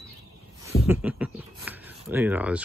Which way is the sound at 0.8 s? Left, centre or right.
Centre.